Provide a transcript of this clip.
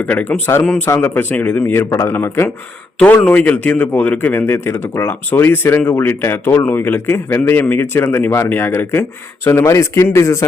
கிடைக்கும். சருமம் சார்ந்த பிரச்சனைகள் எதுவும் ஏற்படாது. நமக்கு தோல் நோய்கள் தீர்ந்து போவதற்கு வெந்தயத்தை எடுத்துக்கொள்ளலாம். சொறி, சிரங்கு உள்ளிட்ட தோல் நோய்களுக்கு வெந்தயம் மிகச்சிறந்த நிவாரணியாக இருக்கு. ஸோ இந்த மாதிரி ஸ்கின் டிசீஸை